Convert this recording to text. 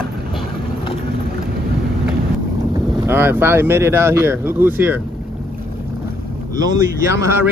All right, finally made it out here. Look who's here. Lonely Yamaha.